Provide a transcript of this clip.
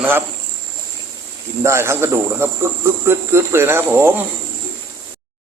นะครับ กินได้ทั้งกระดูกนะครับกึกกึกกึกกึกเลยนะครับผม